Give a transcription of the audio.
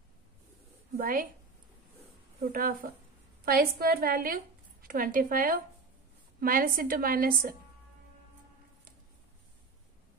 By root of 5 square value 25 minus into minus.